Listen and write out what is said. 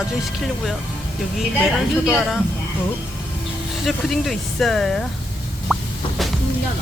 나중에 시키려고요. 여기 메론 소다랑 수제 푸딩도 있어요.